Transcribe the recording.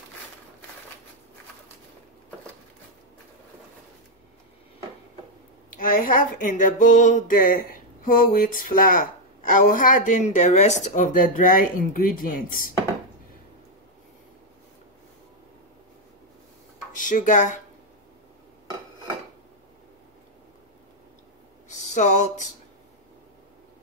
I have in the bowl the whole wheat flour. I will add in the rest of the dry ingredients. Sugar, salt,